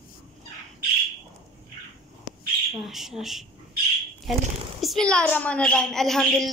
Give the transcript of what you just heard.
Arkadaşlar. Geldi. Bismillahirrahmanirrahim. Elhamdülillah.